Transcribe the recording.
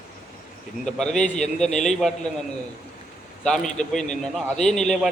இந்த பரதேசி எந்த நிலைப்பாட்டில் நான் சாமிக்கிட்ட போய் நின்னனோ அதே நிலைப்பாட்டில்.